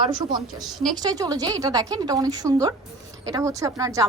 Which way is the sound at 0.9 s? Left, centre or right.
Centre.